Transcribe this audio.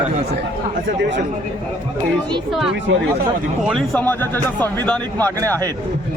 कोळी समाजाच्या ज्या संविधानिक मागण्या आहेत.